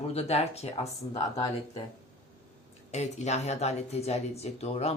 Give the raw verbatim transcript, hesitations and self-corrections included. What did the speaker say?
Burada der ki aslında adaletle, evet ilahi adalet tecelli edecek doğru ama.